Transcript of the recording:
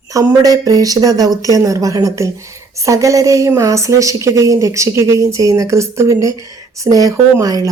നമ്മുടെ പ്രേഷിത ദൗത്യ നിർവഹണത്തിൽ സകലരെയും ആശ്ലേഷിക്കുകയും രക്ഷിക്കുകയും ചെയ്യുന്ന ക്രിസ്തുവിന്റെ സ്നേഹവുമായുള്ള